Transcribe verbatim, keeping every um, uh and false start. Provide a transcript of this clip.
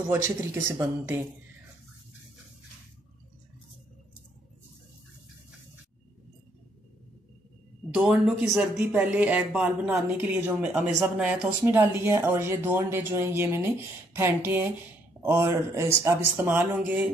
वो अच्छे तरीके से बनते हैं। दो अंडों की जर्दी पहले एग बाल बनाने के लिए जो आमेज़ा बनाया था उसमें डाल ली है और ये दो अंडे जो हैं ये मैंने फेंटे हैं और अब इस्तेमाल होंगे।